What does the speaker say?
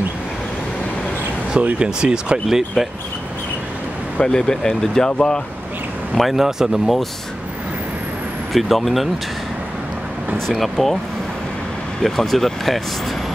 So you can see it's quite laid back, quite laid back, and the Java mynahs are the most predominant in Singapore. They are considered pests.